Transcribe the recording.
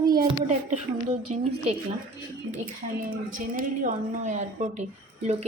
এয়ারপোর্টে একটা সুন্দর জিনিস দেখলাম। এখানে জেনারেলি অন্য এয়ারপোর্টে লোকে।